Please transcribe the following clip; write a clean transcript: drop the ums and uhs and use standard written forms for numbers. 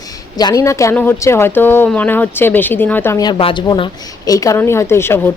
জানি না কেন হচ্ছে, হয়তো মনে হচ্ছে বেশি দিন হয়তো আমি আর বাঁচবো না, এই কারণেই হয়তো এইসব হচ্ছে।